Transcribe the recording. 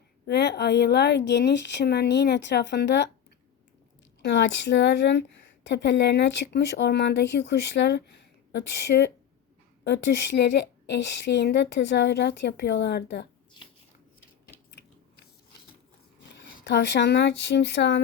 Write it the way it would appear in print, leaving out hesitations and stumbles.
Ve ayılar geniş çimenliğin etrafında ağaçların tepelerine çıkmış, ormandaki kuşlar ötüşleri eşliğinde tezahürat yapıyorlardı. Tavşanlar çim sahanın.